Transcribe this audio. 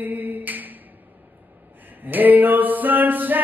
Ain't no sunshine.